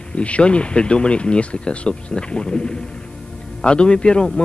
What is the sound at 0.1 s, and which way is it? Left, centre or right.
Speech, left.